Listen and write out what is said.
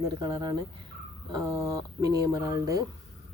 ഒരു കളറാണ് mini emerald.